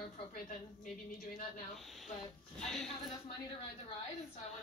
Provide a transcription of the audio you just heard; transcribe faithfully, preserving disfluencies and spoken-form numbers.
Appropriate than maybe me doing that now, but I didn't have enough money to ride the ride, and so I wanted.